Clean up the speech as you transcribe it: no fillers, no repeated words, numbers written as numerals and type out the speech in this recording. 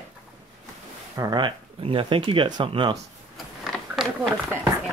All right. Now I think you got something else. Critical defense.